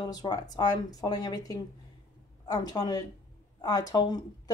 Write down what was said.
Builders' rights. I'm following everything. I'm trying to. I told the